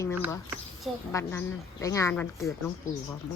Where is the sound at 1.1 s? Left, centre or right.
Centre.